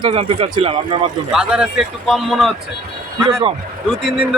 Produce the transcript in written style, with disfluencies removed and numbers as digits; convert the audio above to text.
জানতে চাচ্ছিলাম আপনার মাধ্যমে। বাজার আজকে একটু কম মনে হচ্ছে। কিরকম? 2-3 দিন।